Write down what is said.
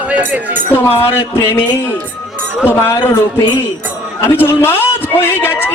তোমার প্রেমে, তোমার রূপে আমি উন্মাদ হয়ে গেছি।